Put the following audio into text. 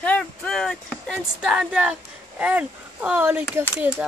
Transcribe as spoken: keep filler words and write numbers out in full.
Her foot and stand up and oh, look at this.